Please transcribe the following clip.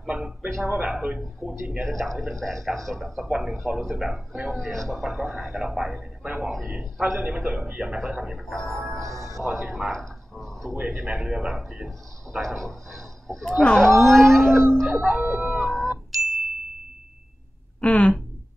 มันไม่ใช่ว่าแบบเออคู่จิ้นเนี้ยจะจับให้เป็นแฟนกันจนแบบสักวันหนึ่งเขารู้สึกแบบไม่โอเคแล้วสักวันก็หายกันออกไปอะไรเงี้ยไม่ห่วงพี่ถ้าเรื่องนี้มันเกิดกับพี่อะแม็กก็จะทำอย่างนี้เหมือนกัน พอสิมากทุก way ที่แม็กเลือกแบบพี่ได้เสมอ Oh. Mm.